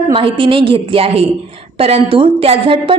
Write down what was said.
माहितीने घेतली आहे, परंतु त्या झटपट.